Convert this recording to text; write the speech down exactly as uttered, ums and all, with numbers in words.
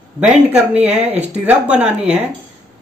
Bend करनी है, stirrup बनानी है।